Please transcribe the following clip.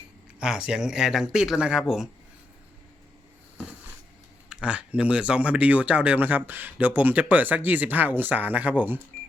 เสียงแอร์ดังติดแล้วนะครับผม 12,000 BTU เจ้าเดิมนะครับ เดี๋ยวผมจะเปิดสัก 25 องศานะครับผม